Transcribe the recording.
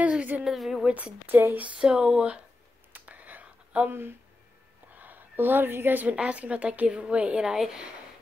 Guys, another video today. So, a lot of you guys have been asking about that giveaway, and I